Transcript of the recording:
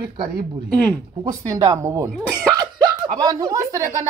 Kariburi kuko sindamubona. Abantu bose reka.